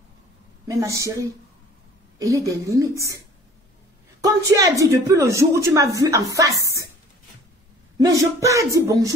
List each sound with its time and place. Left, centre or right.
0.7 s a woman's voice: centre
4.2 s a woman's voice: centre
8.0 s a woman's voice: centre